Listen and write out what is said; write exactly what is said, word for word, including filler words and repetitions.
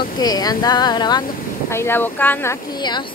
Que andaba grabando. Ahí la bocana aquí ya.